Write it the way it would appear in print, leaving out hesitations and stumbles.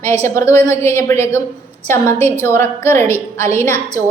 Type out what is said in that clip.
മേശപ്പുറത്ത് പോയി നോക്കി കഴിഞ്ഞപ്പോഴേക്കും ചമ്മന്തിയും ചോറൊക്കെ റെഡി. അലീന ചോറ്.